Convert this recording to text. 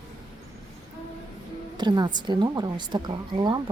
13 номер, ось така лампа.